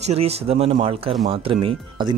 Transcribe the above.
ചെറിയ ശതമാനം ആൾക്കാർ മാത്രമേ അതിനെ